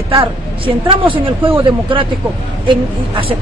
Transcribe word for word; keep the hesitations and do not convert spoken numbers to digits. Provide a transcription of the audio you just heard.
Si entramos en el juego democrático, en aceptar.